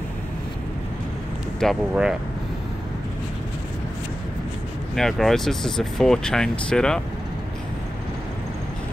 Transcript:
The double wrap. Now guys, this is a 4-chain setup.